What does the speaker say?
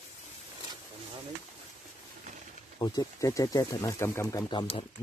Ôi chết chết chết chết Thịnh ơi, cầm cầm cầm cầm Thịnh.